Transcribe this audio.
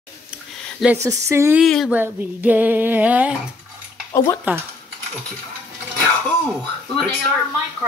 Let's just see what we get. Oh, what the? Okay. Oh, Ooh, they are micro.